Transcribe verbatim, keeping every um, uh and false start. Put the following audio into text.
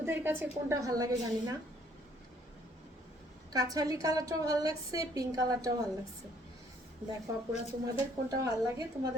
ওদের কাছে কোনটা ভালো লাগে জানি না। কাছালি কালারটাও ভালো লাগছে, পিঙ্ক কালারটাও ভালো লাগছে। দেখো আপুরা, তোমাদের কোনটা ভালো লাগে তোমাদের।